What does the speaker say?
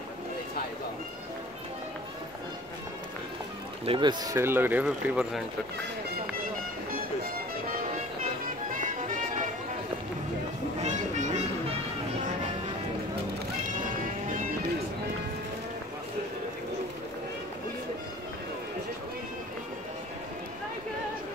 देखिए सेल लग रही है 50% तक।